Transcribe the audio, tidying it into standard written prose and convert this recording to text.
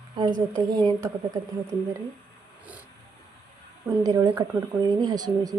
ಅದ್ರ ಜೊತೆಗೆ ಏನೇನು ತೊಗೋಬೇಕಂತ ಹೇಳ್ತೀನಿ ಬರ್ರಿ. ಒಂದು ಈರುಳ್ಳಿ ಕಟ್ ಮಾಡ್ಕೊಂಡಿದ್ದೀನಿ, ಹಸಿಮೆಣ್ಸಿನ.